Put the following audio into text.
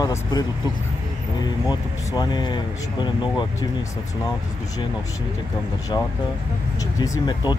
Да спре до тук. И моето послание ще бъде много активни с Националното сдружение на общините към държавата, че тези методи